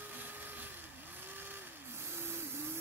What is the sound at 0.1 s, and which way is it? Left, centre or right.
Vehicle, right.